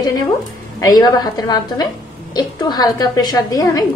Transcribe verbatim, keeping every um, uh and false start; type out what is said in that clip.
কেটে নেব। আর এইভাবে হাতের মাধ্যমে একটু হালকা প্রেসার দিয়ে আমি।